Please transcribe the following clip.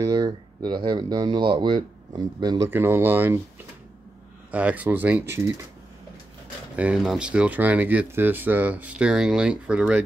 That I haven't done a lot with. I've been looking online. Axles ain't cheap. And I'm still trying to get this steering link for the red.